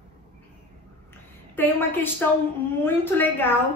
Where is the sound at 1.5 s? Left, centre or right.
Centre.